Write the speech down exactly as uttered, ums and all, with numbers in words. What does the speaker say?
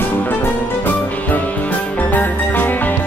(no speech)